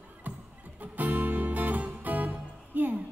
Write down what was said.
Yeah.